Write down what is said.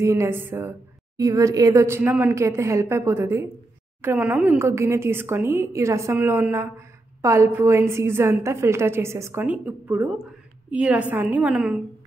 Dizziness, fever ఏదొచ్చినా మనకైతే help అయిపోతుంది. ఇక్కడ మనం ఇంకో గిన్నె తీసుకొని ఈ రసంలో ఉన్న pulp and seeds అంతా ఫిల్టర్ చేసేసుకొని ఇప్పుడు ఈ రసాన్ని మనం.